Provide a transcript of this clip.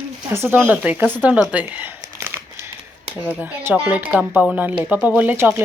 कसं तोंड होतंय, कसं तोंड होतंय. हे बघा, चॉकलेट कंपाऊंड आणलंय. पप्पा बोलले चॉकलेट.